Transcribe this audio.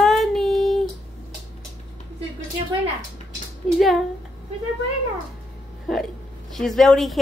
Bunny. Where's your abuela? Yeah. Where's abuela? She's very.